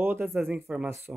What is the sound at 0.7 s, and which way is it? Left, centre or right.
Speech, centre.